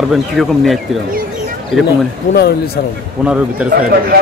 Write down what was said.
পারবেন কিরকম নিয়ে কিরকম এরকম 15 15-র ভিতরে ছেড়ে দেবেন।